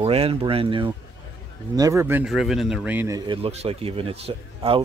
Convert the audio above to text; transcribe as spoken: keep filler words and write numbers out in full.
Brand, brand new. Never been driven in the rain. It, it looks like even it's out.